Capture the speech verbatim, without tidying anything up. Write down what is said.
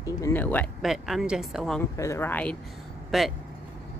Even know what, but I'm just along for the ride. But